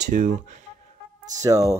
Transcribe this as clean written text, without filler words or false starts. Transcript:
2. So